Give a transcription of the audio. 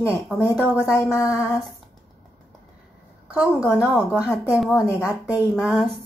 年おめでとうございます。今後のご発展を願っています。